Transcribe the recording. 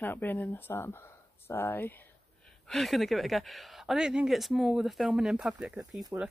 Out being in the sun. So we're going to give it a go. I don't think it's more the filming in public that people look.